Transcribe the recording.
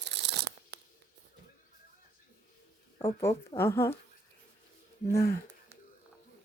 Оп-оп, ага. На.